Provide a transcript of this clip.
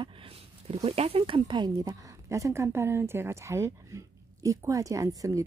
그리고 야생캄파입니다. 야생캄파는 제가 잘 입고하지 않습니다.